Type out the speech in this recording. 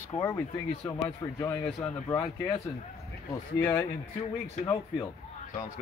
Score. We thank you so much for joining us on the broadcast, and we'll see you in 2 weeks in Oakfield. Sounds good.